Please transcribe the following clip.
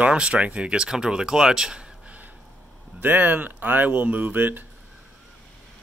Arm strength and he gets comfortable with the clutch, then I will move it.